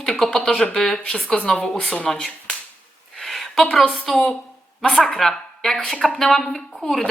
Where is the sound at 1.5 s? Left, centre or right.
Centre.